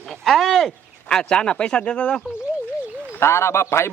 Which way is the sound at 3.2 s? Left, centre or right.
Left.